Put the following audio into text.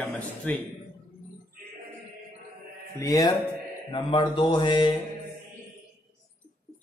Chemistry. Clear? Number 2 है।